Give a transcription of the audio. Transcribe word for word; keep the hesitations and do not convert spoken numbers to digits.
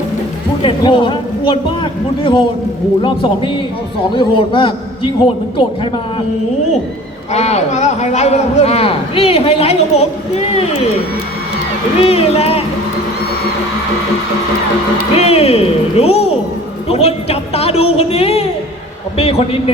พูดเด็ด โหด โหดมาก คุณนี่โหด โอ้โหรอบสองนี่ รอบสองนี่โหดมาก ยิงโหดเหมือนโกรธใครมา โอ้โห ไฮไลท์มาแล้วไฮไลท์มาแล้วเพื่อน นี่ไฮไลท์ของผม นี่ นี่แหละ นี่ ดู ทุกคนจับตาดูคนนี้ บ๊อบบี้คนนี้